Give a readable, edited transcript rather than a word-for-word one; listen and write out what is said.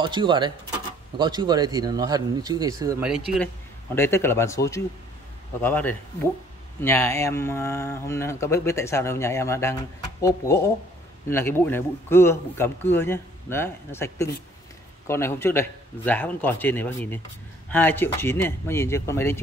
Gõ chữ vào đây, gõ chữ vào đây thì nó hần những chữ ngày xưa máy đánh chữ đây. Còn đây tất cả là bàn số chữ. Và có bác đây, bụi nhà em hôm nay các bác biết tại sao đâu, nhà em đang ốp gỗ nên là cái bụi này bụi cưa, bụi cám cưa nhé. Đấy, nó sạch tưng. Con này hôm trước đây giá vẫn còn trên này, bác nhìn đi, 2,9 triệu này, bác nhìn chưa, con máy đánh chữ.